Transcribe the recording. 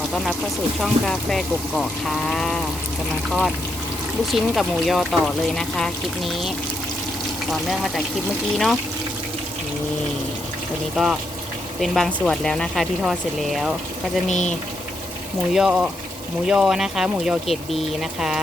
ขอต้อนรับเข้าสู่ช่องกาแฟกกอกค่ะกำลังทอด ลูกชิ้นกับหมูยอต่อเลยนะคะ คลิปนี้ ต่อเนื่องมาจากคลิปเมื่อกี้เนาะ นี่ตัวนี้ก็เป็นบางส่วนแล้วนะคะ ที่ทอดเสร็จแล้ว ก็จะมี หมูยอหมูยอนะคะ หมูยอเกรดบีนะคะ